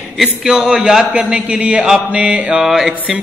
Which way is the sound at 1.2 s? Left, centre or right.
Centre.